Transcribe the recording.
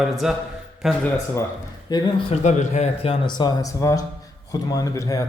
Ayrıca pəncərəsi var. Evin xırda bir həyətyanı sahəsi var. Xudmani bir həyat.